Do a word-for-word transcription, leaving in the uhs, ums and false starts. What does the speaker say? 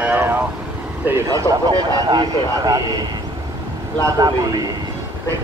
จะหยุดรับส่งผู้โดยสารที่สถานี ราชบุรี